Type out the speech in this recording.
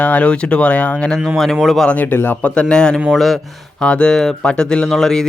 ആലോചിച്ചിട്ട് പറയാം, അങ്ങനെയൊന്നും അനുമോള് പറഞ്ഞിട്ടില്ല. അപ്പം തന്നെ അനുമോള് അത് പറ്റത്തില്ലെന്നുള്ള രീതിയിൽ.